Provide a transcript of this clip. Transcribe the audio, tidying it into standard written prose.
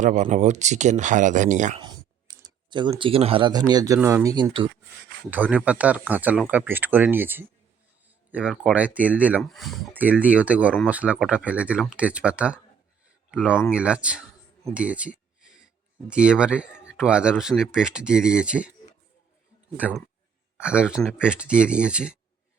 আমরা বানাবো চিকেন হারা ধনিয়া। দেখুন, চিকেন হারা ধনিয়ার জন্য আমি কিন্তু ধনে পাতা আর কাঁচা লঙ্কা পেস্ট করে নিয়েছি। এবার কড়াই তেল দিলাম। তেল দিয়ে ওতে গরম মশলা কটা ফেলে দিলাম, তেজপাতা, লং, এলাচ দিয়েছি। দিয়ে এবারে একটু আদা রসুনের পেস্ট দিয়ে দিয়েছি। দেখুন, আদা রসুনের পেস্ট দিয়ে দিয়েছি।